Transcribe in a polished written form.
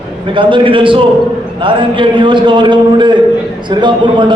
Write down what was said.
మీకు అందరికీ తెలుసు, నారాయణఖేడ్ నియోజకవర్గం నుండి సిర్గాపూర్ మండలం.